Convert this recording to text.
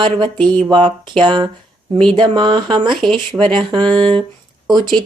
पार्वती वाक्यमिदमाह महेश्वरः।